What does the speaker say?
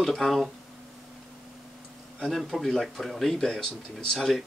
A panel and then probably like put it on eBay or something and sell it.